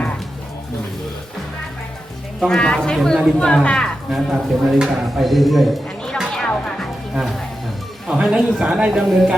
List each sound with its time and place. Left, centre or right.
2.4 s speech: centre
3.3 s speech: centre
4.1 s speech: centre
7.1 s speech: centre